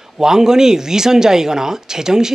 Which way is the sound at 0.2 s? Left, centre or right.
Centre.